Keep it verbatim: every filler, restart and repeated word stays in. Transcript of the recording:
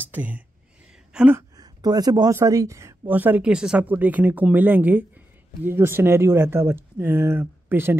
हैं, है ना। तो ऐसे बहुत सारी बहुत सारे केसेस आपको देखने को मिलेंगे। ये जो सिनेरियो रहता है पेशेंट।